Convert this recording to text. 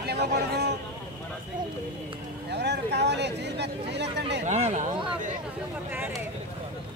ఇవ్వకూడదు. ఎవరెవరు కావాలి చేయలేతండి.